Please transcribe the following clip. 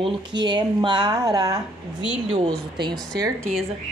Bolo que é maravilhoso, tenho certeza.